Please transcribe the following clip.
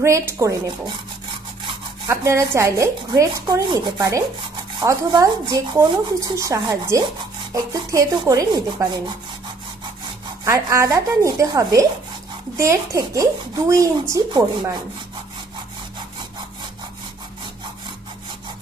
Great করে নেব। আপনারা চাইলে গ্রেট করে নিতে পারেন অথবা যে কোনো কিছুর সাহায্যে একটু থেতো করে নিতে পারেন। আর আদাটা নিতে হবে 1.5 থেকে 2 ইঞ্চি পরিমাণ।